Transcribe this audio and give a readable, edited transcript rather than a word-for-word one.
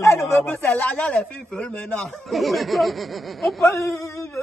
Elle ne veut plus, c'est l'argent, les filles veulent maintenant. On paye.